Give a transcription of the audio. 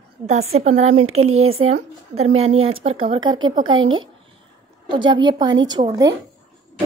10 से 15 मिनट के लिए इसे हम दरमियानी आंच पर कवर करके पकाएंगे। तो जब ये पानी छोड़ दें।